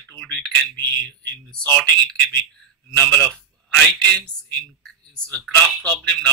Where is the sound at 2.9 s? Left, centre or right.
Centre.